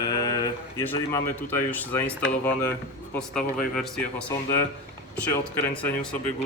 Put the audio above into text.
Jeżeli mamy tutaj już zainstalowane w podstawowej wersji echosondę, przy odkręceniu sobie